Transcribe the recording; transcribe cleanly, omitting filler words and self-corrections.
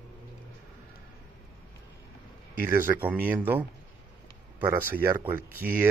Y les recomiendo para sellar cualquier